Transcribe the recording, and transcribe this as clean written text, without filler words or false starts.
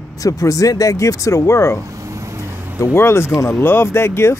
To present that gift to the world. The world is going to love that gift.